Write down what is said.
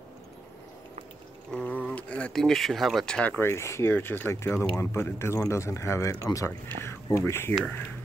And I think it should have a tag right here, just like the other one, but this one doesn't have it. I'm sorry, over here.